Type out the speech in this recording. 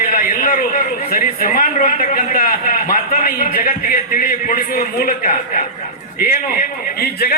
ಇಲ್ಲ, ಎಲ್ಲರೂ ಸರಿ ಸಮಾನರು ಅಂತಕ್ಕಂಥ ಮಾತನ್ನ ಈ ಜಗತ್ತಿಗೆ ತಿಳಿಕೊಡಿಸುವ ಮೂಲಕ ಏನು ಈ ಜಗತ್ತಿನ.